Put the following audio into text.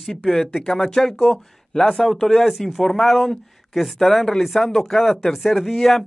Municipio de Tecamachalco, las autoridades informaron que se estarán realizando cada tercer día.